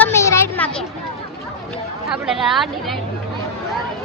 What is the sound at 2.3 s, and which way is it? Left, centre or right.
Speech, centre.